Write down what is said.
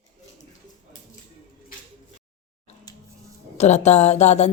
तर आता दादा.